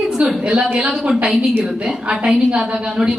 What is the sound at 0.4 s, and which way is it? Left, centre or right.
A woman's voice, right.